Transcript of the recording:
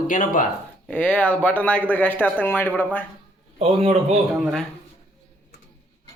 ಓಕೆನಪ್ಪ. ಏ, ಅದು ಬಟನ್ ಹಾಕಿದಾಗ ಅಷ್ಟೇ ಹತ್ತಂಗೆ ಮಾಡಿಬಿಡಪ್ಪ. ಹೌದು ನೋಡಪ್ಪ. ಅಂದ್ರೆ.